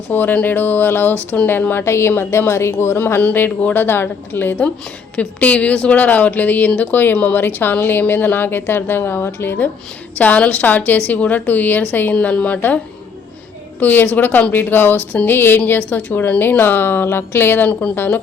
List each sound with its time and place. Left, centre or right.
0.1 s speech: left
3.2 s speech: left
3.8 s speech: left
17.7 s speech: centre